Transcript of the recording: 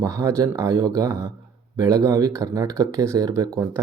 ಮಹಾಜನ್ ಆಯೋಗ ಬೆಳಗಾವಿ ಕರ್ನಾಟಕಕ್ಕೆ ಸೇರಬೇಕು ಅಂತ.